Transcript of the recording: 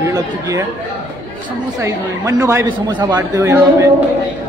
भीड़ लग चुकी है। समोसा ही मन्नू भाई भी समोसा बांटते हुए यहाँ पे।